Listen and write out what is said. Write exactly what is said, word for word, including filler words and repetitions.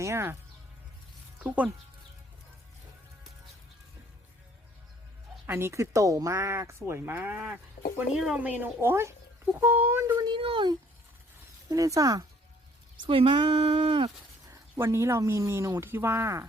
อ่ะ ทุกคน อันนี้คือโตมากสวยมาก วันนี้เราเมนู โอ๊ย ทุกคนดูนี้หน่อย นี่เลยจ้ะ สวยมาก วันนี้เรามีเมนูที่ว่า